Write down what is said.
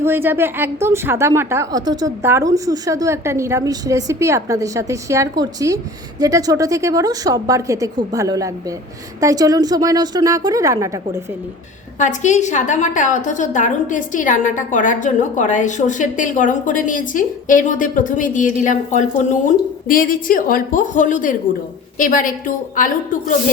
হয়ে যাবে একদম সাদামাটা অথচ দারুণ সুস্বাদু একটা নিরামিষ রেসিপি আপনাদের সাথে শেয়ার করছি, যেটা ছোট থেকে বড় সববার খেতে খুব ভালো লাগবে। তাই চলুন সময় নষ্ট না করে রান্নাটা করে ফেলি। আজকে এই সাদামাটা অথচ দারুণ টেস্টি রান্নাটা করার জন্য কড়াইয়ে সর্ষের তেল গরম করে নিয়েছি। এর মধ্যে প্রথমে দিয়ে দিলাম অল্প নুন, দিয়ে দিচ্ছি অল্প হলুদের গুঁড়ো। এবার একটু আলুর টুকরো।